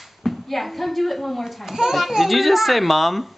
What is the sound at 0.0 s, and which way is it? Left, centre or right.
A child's voice, centre.